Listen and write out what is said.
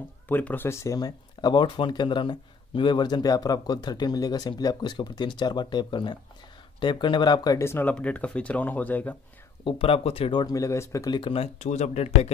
पूरी process same है। About phone के अंदर आना है, MIUI version पे यहाँ पर आपको 13 मिलेगा। सिंपली आपको इसके ऊपर 3 से 4 बार टैप करना है। टैप करने पर आपका एडिशनल अपडेट का फीचर ऑन हो जाएगा। ऊपर आपको 3 डॉट मिलेगा, इस पर क्लिक करना है, choose update package.